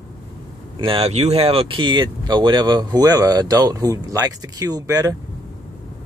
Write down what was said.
Now, if you have a kid or whatever, whoever, adult who likes the cube better,